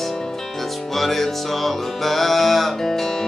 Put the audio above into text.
That's what it's all about.